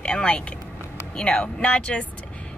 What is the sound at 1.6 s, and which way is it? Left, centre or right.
Speech, left.